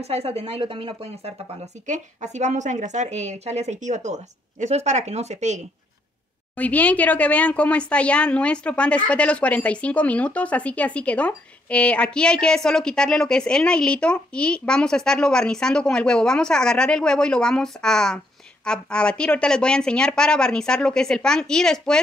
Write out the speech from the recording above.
Esas de nylon también lo pueden estar tapando. Así que así vamos a engrasar, echarle aceitillo a todas. Eso es para que no se pegue. Muy bien, quiero que vean cómo está ya nuestro pan después de los 45 minutos. Así que así quedó. Aquí hay que solo quitarle lo que es el nailito y vamos a estarlo barnizando con el huevo. Vamos a agarrar el huevo y lo vamos a batir. Ahorita les voy a enseñar para barnizar lo que es el pan y después.